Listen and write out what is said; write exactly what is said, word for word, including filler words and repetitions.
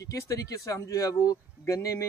कि किस तरीके से हम जो है वो गन्ने में।